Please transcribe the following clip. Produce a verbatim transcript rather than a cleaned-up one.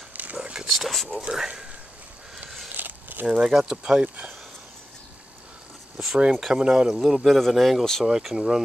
Knocking stuff over. And I got the pipe, the frame coming out a little bit of an angle so I can run.